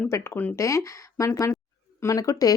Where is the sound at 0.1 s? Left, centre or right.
Left.